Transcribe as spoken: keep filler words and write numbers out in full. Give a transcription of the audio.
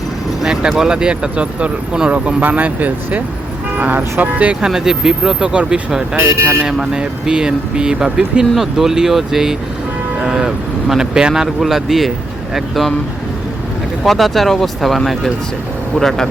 মানে একটা গলা দিয়ে একটা চত্বর কোনো রকম বানায় ফেলছে। আর সবচেয়ে এখানে যে বিব্রতকর বিষয়টা, এখানে মানে বিএনপি বা বিভিন্ন দলীয় যেই মানে ব্যানারগুলা দিয়ে একদম একটা কদাচার অবস্থা বানায় ফেলছে পুরাটা।